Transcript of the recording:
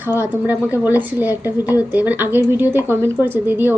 খাওয়া। তোমরা আমাকে বলেছিলে একটা ভিডিওতে, মানে আগের ভিডিওতে কমেন্ট করেছো, দিদি।